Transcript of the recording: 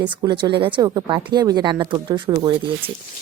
স্কুলে চলে গেছে, ওকে পাঠিয়ে আমি যে রান্না তোড়জোড় শুরু করে দিয়েছি।